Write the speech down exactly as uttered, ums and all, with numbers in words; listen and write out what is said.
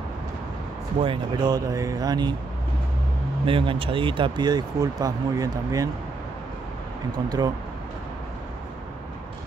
Buena pelota de Dani. Medio enganchadita, pidió disculpas, muy bien también. Encontró.